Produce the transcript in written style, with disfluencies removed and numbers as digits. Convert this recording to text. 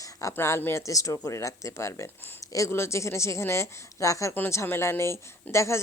আপনার আলমিরাতে স্টোর করে রাখতে পারবেন। এগুলো যেখানে সেখানে রাখার কোনো ঝামেলা নেই। দেখা।